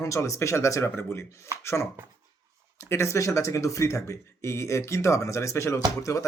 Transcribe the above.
এখন চলো স্পেশাল ব্যাচের ব্যাপারে বলি। শোনো, এটা স্পেশাল ব্যাচে কিন্তু ফ্রি থাকবে, এই কিনতে হবে না। যারা স্পেশাল ব্যাচে ভর্তি হবে।